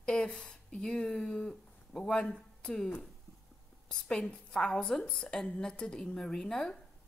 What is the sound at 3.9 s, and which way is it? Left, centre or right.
A woman's voice, centre.